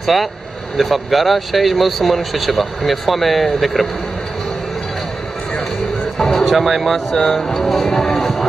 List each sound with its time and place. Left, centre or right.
0.0 s speech: centre
6.1 s a sound: centre
6.4 s speech: centre
8.0 s music: centre